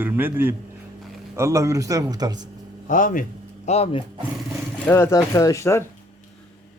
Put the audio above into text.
Ne diyeyim? Allah virüsten kurtarsın. Amin. Amin. Evet arkadaşlar.